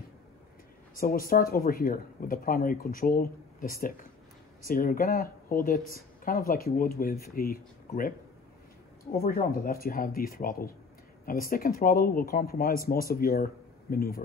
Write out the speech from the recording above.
So we'll start over here with the primary control, the stick. So you're gonna hold it kind of like you would with a grip. Over here on the left, you have the throttle. Now the stick and throttle will compromise most of your maneuver.